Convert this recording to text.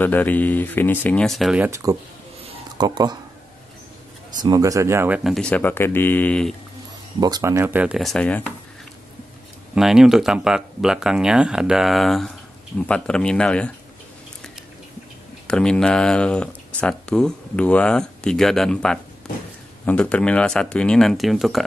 Dari finishingnya saya lihat cukup kokoh. Semoga saja awet, nanti saya pakai di box panel PLTS saya. Nah, ini untuk tampak belakangnya ada 4 terminal ya. Terminal 1, 2, 3, dan 4. Untuk terminal 1 ini nanti untuk